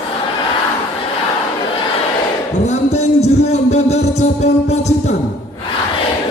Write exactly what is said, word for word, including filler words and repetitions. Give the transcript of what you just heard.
Ranting Jeruk Bandar Capon Pacitan.